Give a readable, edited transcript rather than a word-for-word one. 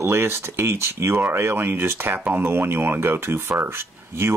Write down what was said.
List each URL and you just tap on the one you want to go to first.